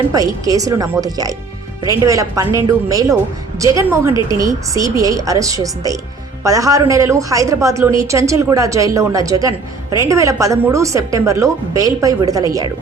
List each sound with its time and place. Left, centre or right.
0.1 s a woman's voice: centre